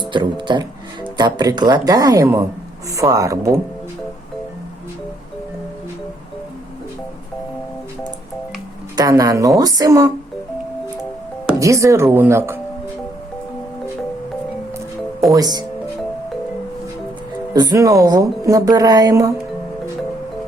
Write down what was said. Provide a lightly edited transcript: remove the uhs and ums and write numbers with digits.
Конструктор та прикладаємо фарбу. Та наносимо візерунок. Ось. Знову набираємо.